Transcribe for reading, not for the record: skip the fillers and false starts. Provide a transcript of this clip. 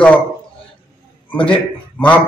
म्हणजे.